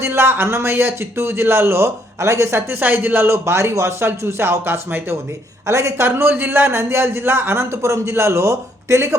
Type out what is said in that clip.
జిల్లా, అన్నమయ్య, చిత్తూరు జిల్లాల్లో, అలాగే సత్యసాయి జిల్లాలో భారీ వర్షాలు చూసే అవకాశం అయితే ఉంది. అలాగే కర్నూలు జిల్లా, నంద్యాల జిల్లా, అనంతపురం జిల్లాలో తేలిక.